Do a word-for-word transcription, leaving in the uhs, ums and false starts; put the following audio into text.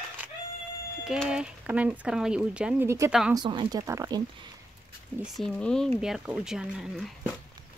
Oke, karena sekarang lagi hujan, jadi kita langsung aja taruhin di sini biar kehujanan.